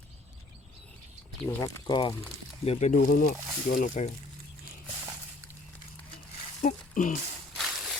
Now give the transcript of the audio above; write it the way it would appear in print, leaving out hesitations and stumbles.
นะครับ ก็เดี๋ยวไปดูข้างนอกโยนออกไปก่อน